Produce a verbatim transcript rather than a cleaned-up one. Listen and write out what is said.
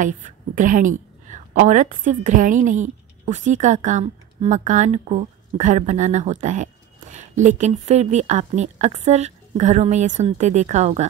Wife, गृहिणी। औरत सिर्फ गृहिणी नहीं, उसी का काम मकान को घर बनाना होता है। लेकिन फिर भी आपने अक्सर घरों में ये सुनते देखा होगा।